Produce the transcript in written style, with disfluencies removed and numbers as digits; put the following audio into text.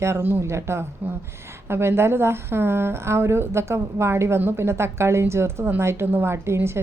ക്കാറൊന്നുമില്ല കേട്ടോ. അപ്പോൾ എന്തായാലും ഇതാ ആ ഒരു ഇതൊക്കെ വാടി വന്നു. പിന്നെ തക്കാളിയും ചേർത്ത് നന്നായിട്ടൊന്ന് വാട്ടിയതിന് ശേഷം.